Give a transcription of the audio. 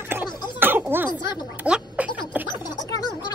Yes. Yep.